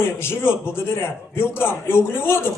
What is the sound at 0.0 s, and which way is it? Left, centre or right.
A man's voice, left.